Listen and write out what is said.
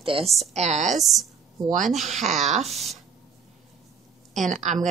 This as 1/2, and I'm going